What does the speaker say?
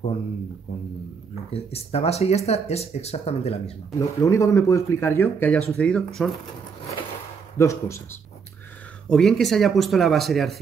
Con lo que esta base y esta es exactamente la misma. Lo único que me puedo explicar yo que haya sucedido son dos cosas. O bien que se haya puesto la base de arcilla.